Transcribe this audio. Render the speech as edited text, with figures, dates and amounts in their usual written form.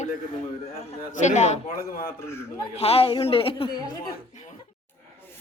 ശരിയാ. മുളക് മാത്രം. ഹായ് ഉണ്ട്.